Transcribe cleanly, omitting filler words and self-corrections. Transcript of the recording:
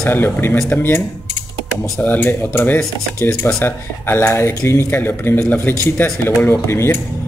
Le oprimes también. Vamos a darle otra vez. Si quieres pasar a la clínica, le oprimes la flechita. Si le vuelvo a oprimir,